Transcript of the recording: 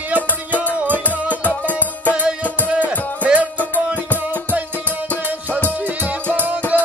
اپنیاں ہوئیاں لباں اتے اندرے فیر دبانیاں پیندیاں نیں سسی وانگ۔